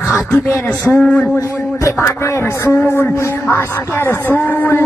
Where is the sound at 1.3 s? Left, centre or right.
Left.